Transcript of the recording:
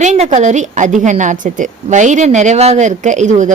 குறைந்த கலோரி, அதிக நார்ச்சத்து. வயிறு நிறைவாக இருக்க இது.